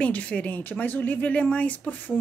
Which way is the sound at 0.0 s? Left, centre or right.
Centre.